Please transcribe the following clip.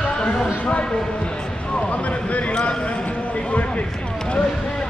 1 minute 30 left. Keep working.